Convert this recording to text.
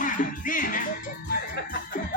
นี่นะ